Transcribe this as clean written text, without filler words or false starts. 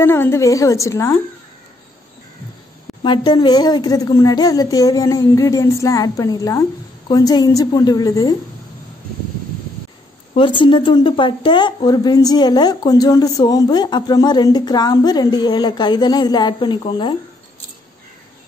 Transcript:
மட்டனை வந்து வேக வச்சிடலாம். மட்டன் வேக வைக்கிறதுக்கு முன்னாடி அதில் தேவையான இன்க்ரீடியன்ட்ஸ்லாம் ஆட் பண்ணிடலாம். கொஞ்சம் இஞ்சி பூண்டு விழுது, ஒரு சின்ன துண்டு பட்டை, ஒரு பிரிஞ்சி இலை, கொஞ்சோண்டு சோம்பு, அப்புறமா 2 கிராம்பு, 2 ஏலக்காய், இதெல்லாம் இதில் ஆட் பண்ணிக்கோங்க.